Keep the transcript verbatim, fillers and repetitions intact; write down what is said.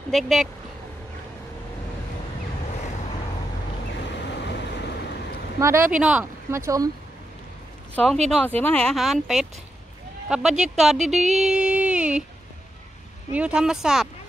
เด็กๆ มาเด้อพี่น้อง มาชม สองพี่น้องสิมาให้อาหารเป็ด กับบรรยากาศดีๆ วิวธรรมชาติ